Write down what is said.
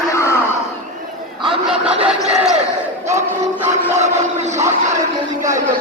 আমরা তাদেরকে অভ্যুত্থান পরবর্তী সরকারের ভূমিকায়।